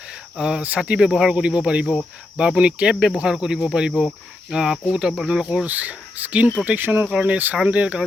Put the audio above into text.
ছাতি ব্যৱহাৰ কৰিব পাৰিব বা আপুনি কেপ ব্যৱহাৰ কৰিব পাৰিব। আকৌ আপোনালোকৰ স্কিন প্ৰটেকশ্যনৰ কাৰণে, ছানৰেৰ কাৰণে।